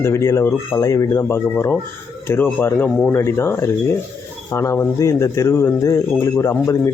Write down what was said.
இந்த வீடியோவில் ஒரு பழைய வீடு தான் பார்க்க போகிறோம். தெருவை பாருங்கள், 3 அடி தான் இருக்குது. ஆனால் வந்து இந்த தெரு வந்து உங்களுக்கு ஒரு 50 மீட்டர்.